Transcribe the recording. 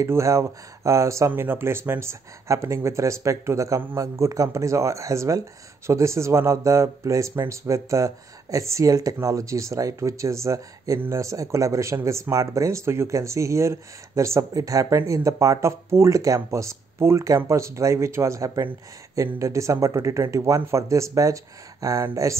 Do have some placements happening with respect to the good companies as well. So this is one of the placements with HCL Technologies, right, which is in collaboration with SmartBrains. So you can see here it happened in the part of pooled campus drive, which was happened in the December 2021 for this batch, and